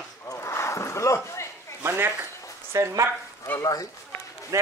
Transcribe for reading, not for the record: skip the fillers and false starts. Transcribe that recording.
Ma nekk seen mag. Wallaahi.